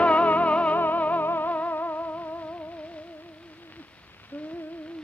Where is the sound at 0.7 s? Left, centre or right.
Left.